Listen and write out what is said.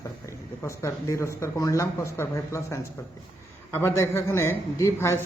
Phi, cos square d rho square common নিলাম, cos square phi plus sine square phi। আবার দেখো, এখানে D phi.